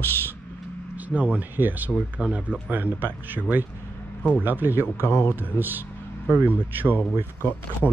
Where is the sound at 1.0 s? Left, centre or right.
Right.